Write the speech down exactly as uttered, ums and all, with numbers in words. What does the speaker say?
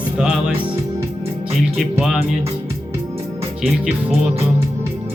Осталась тільки пам'ять, тільки фото.